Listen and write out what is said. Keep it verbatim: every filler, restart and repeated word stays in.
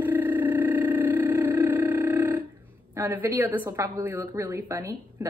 Now in a video, this will probably look really funny.